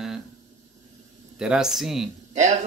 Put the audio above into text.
Terá sim.